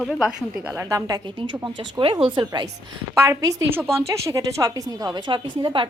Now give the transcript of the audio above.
হবে বাসন্তী কালার, দামটা একই 350 করে wholesale price. Per piece 350, সেক্ষেত্রে 6 পিস নিতে হবে। 6 পিস নিলে পার